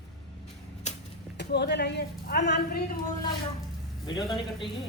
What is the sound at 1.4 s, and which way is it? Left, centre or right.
Speech, left.